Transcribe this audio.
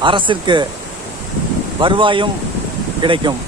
அரசிற்கு வருவாயும் கிடைக்கும்.